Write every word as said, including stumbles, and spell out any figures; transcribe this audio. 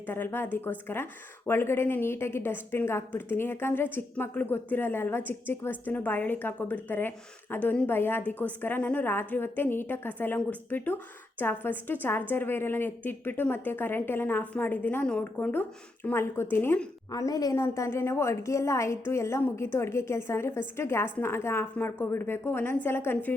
ಹೇಳ್ತಾರಲ್ವ, ಅದಕ್ಕೋಸ್ಕರ ಒಳಗಡೆನೇ ನೀಟಾಗಿ ಡಸ್ಟ್ಬಿನ್ಗೆ ಹಾಕ್ಬಿಡ್ತೀನಿ. ಯಾಕಂದರೆ ಚಿಕ್ಕ ಮಕ್ಳು ಗೊತ್ತಿರಲ್ಲ ಅಲ್ವಾ, ಚಿಕ್ಕ ಚಿಕ್ಕ ವಸ್ತುನು ಬಾಯೊಳಗೆ ಹಾಕೋಬಿಡ್ತಾರೆ, ಅದೊಂದು ಭಯ. ಅದಕ್ಕೋಸ್ಕರ ನಾನು ರಾತ್ರಿ ಹೊತ್ತೇ ನೀಟಾಗಿ ಕಸ ಎಲ್ಲ ಗುಡಿಸ್ಬಿಟ್ಟು ಚಾ ಫಸ್ಟು ಚಾರ್ಜರ್ ವೈರೆಲ್ಲ ಎತ್ತಿಟ್ಬಿಟ್ಟು ಮತ್ತು ಕರೆಂಟೆಲ್ಲ ಆಫ್ ಮಾಡಿದ್ದೀನ ನೋಡಿಕೊಂಡು ಮಲ್ಕೋತೀನಿ. ಆಮೇಲೆ ಏನಂತಂದರೆ ನಾವು ಅಡುಗೆ ಎಲ್ಲ ಆಯಿತು, ಎಲ್ಲ ಮುಗೀತು ಅಡುಗೆ ಕೆಲಸ ಅಂದರೆ ಫಸ್ಟು ಗ್ಯಾಸ್ನ ಆಗ ಆಫ್ ಮಾಡ್ಕೊಬಿಡಬೇಕು. ಒಂದೊಂದು ಸಲ ಕನ್ಫ್ಯೂಷನ್.